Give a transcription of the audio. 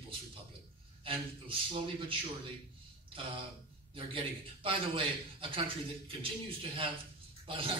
People's Republic. And slowly but surely, they're getting it. By the way, a country that continues to have bilateral